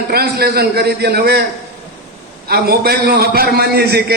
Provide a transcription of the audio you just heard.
Translation કરી દે. હવે આ મોબાઈલનો આભાર માનીએ છીએ કે.